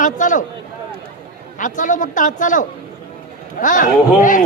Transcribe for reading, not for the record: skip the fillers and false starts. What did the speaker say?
हात चालव, हात चालव, फक्त हात चालव हा. ओहो.